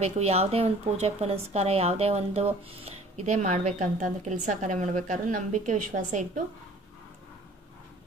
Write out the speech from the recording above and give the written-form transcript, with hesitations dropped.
ಯಾವುದೇ ಒಂದು ಪೂಜೆ ಪುನಸ್ಕಾರ, ಯಾವುದೇ ಒಂದು ಇದೇ ಮಾಡಬೇಕಂತಂದ್ರೆ, ಕೆಲಸ ಕಾರ್ಯ ಮಾಡಬೇಕಾದ್ರೂ ನಂಬಿಕೆ ವಿಶ್ವಾಸ ಇಟ್ಟು.